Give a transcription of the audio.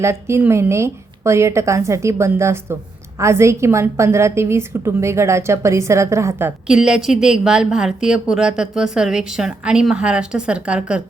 3 महिने पर्यटकांसाठी बंद असतो. आजही किमान 15 ते 20 कुटुंबे गडाच्या परिसरात राहतात. किल्ल्याची देखभाल भारतीय पुरातत्व सर्वेक्षण आणि महाराष्ट्र सरकार करते.